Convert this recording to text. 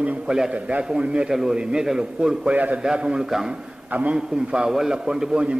Ñiŋ koleyata daafeŋolu meeta looriŋ, meeta lo kuwolu koleyata daafeŋolu kaŋ, a maŋ kumfaa walla kontiboo ñiŋ.